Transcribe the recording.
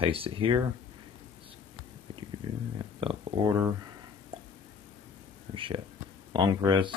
Paste it here. Bulk order. Shit. Long press.